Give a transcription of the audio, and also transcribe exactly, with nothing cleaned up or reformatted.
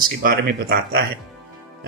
के बारे में बताता है।